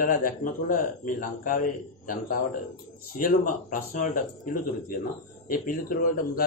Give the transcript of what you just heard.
දැක්ම තුළ මේ ලංකාවේ ජනතාවට සියලුම ප්‍රශ්න වලට පිළිතුරු තියෙනවා. ඒ පිළිතුරු වලට මුදල්.